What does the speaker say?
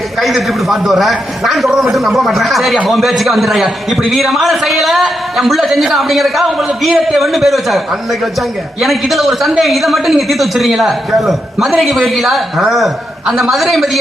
கை தட்டி இப்படி பார்த்து வரேன். நான் சொல்றதை மட்டும் நம்ப மாட்டேன். சரி, உன் பேச்சுக்கு வந்துடுறியா. இப்படி வீரமான செயலை என் புள்ள செஞ்சுட்டான் அப்படிங்கறதுக்காக உங்களுக்கு வீரத்தேவன் பேர் வச்சாங்க. அன்னைக்கு வச்சாங்க. எனக்கு இதுல ஒரு சந்தேகம், இதை மட்டும் நீங்க தீர்த்து வச்சிருக்கீங்களா? கேளு. மதுரைக்கு போயிருக்கீங்களா? ஆ. அந்த மதுரை மதிய.